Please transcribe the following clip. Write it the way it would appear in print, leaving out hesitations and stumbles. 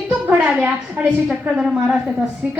घडाव्या आणि श्री चक्रधर महाराज त्याचा स्वीकार.